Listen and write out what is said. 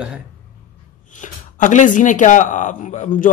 है। अखिलेश जी ने क्या जो